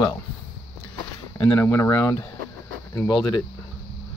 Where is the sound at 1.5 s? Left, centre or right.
Left.